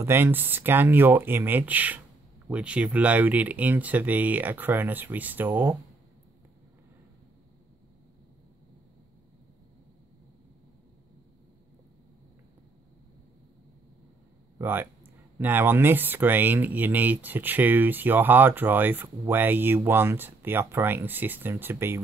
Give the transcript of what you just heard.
Then scan your image, which you've loaded into the Acronis Restore. Right, now on this screen you need to choose your hard drive where you want the operating system to be